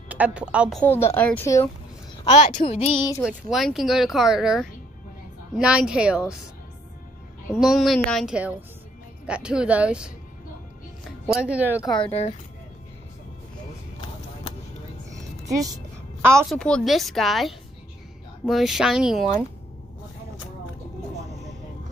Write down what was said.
I'll pull the other two. I got two of these, which one can go to Carter. Ninetales. Alolan Ninetales. Got two of those. One can go to Carter. I also pulled this guy. One shiny one.